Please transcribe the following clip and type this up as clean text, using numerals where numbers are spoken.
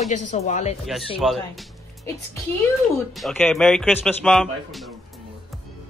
Just as a wallet at the Yeah, just wallet. same time. It's cute. Okay, Merry Christmas, Mom. Buy from work.